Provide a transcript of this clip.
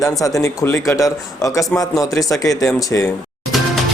મેદાન સાથેની ખુલ્લી ગટર અકસ્માત નોતરી શકે તેમ છે.